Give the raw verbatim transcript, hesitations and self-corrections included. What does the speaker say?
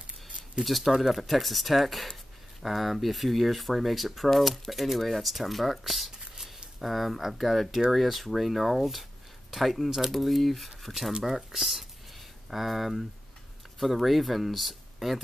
He just started up at Texas Tech. Um, be a few years before he makes it pro. But anyway, that's ten bucks. Um, I've got a Darius Reynaud, Titans, I believe, for ten bucks. Um, for the Ravens, Anthony.